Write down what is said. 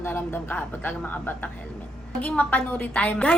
Naramdam kahapon talaga, mga batang helmet. Maging mapanuri tayo.